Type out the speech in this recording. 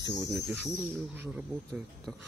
Сегодня дежурный уже работает, так.